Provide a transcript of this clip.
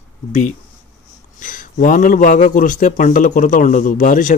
B. వానలు బాగా కురిస్తే పంటల కొరత ఉండదు.